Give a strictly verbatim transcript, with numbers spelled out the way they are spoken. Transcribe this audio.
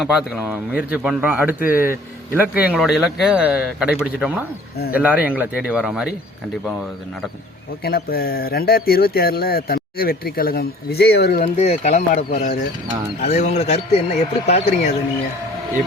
பார்த்துக்கலாம், முயற்சி பண்ணுறோம். அடுத்து இலக்கு, எங்களோட இலக்கை கடைபிடிச்சிட்டோம்னா எல்லாரும் எங்களை தேடி வர மாதிரி கண்டிப்பாக இது நடக்கும். ஓகேண்ணா, இப்போ ரெண்டாயிரத்தி இருபத்தி ஆறில் தமிழக வெற்றி கழகம் விஜய் அவர்கள் வந்து களம் ஆட போறாரு. ஆ. அது உங்களை கருத்து என்ன, எப்படி பார்க்குறீங்க அதை நீங்கள்?